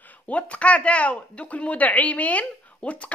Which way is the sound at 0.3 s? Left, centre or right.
Left.